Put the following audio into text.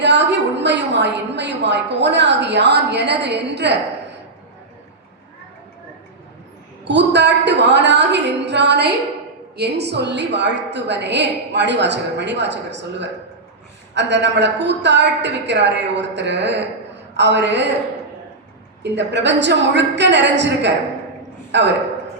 உயிராகி உண்மையுமாய் இன்மையுமாய் கோனாகி யான் எனது என்ற கூத்தாட்டு வானாகி நின்றானை என் சொல்லி வாழ்த்துவனே. மணிவாசகர் சொல்லுவார். அந்த நம்மளை கூத்தாட்டு விற்கிறாரே ஒருத்தர், அவரு இந்த பிரபஞ்சம் முழுக்க நிறைஞ்சிருக்கார். அவர்.